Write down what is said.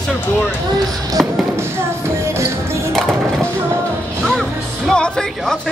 So boring. No, I'll take it. I'll take